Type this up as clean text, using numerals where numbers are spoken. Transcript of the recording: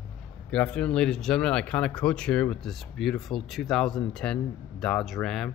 Good afternoon, ladies and gentlemen. Iconic Coach here with this beautiful 2010 Dodge Ram.